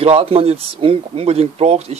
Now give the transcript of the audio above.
Grad man jetzt unbedingt braucht. Ich